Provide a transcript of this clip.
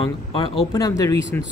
Or open up the recent